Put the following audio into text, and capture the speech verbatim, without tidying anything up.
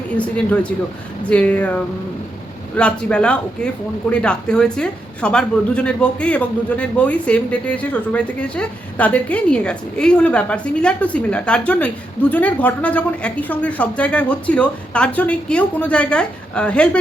Incident হয়েছিল যে উম, রাত্রিবেলা ওকে ফোন করে ডাকতে হয়েছে সবার বউ- দুজনের বউকেই, এবং দুজনের বউই সেম ডেটে এসে শ্বশুরবাড়ি থেকে এসে তাদেরকে নিয়ে গেছে। এই হলো ব্যাপার, similar two similar. তার জন্যই দুজনের ঘটনা যখন একই সঙ্গে সব জায়গায় হচ্ছিল, তার জন্যই কেউ কোনো জায়গায় হেল্পের।